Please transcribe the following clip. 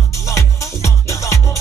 No.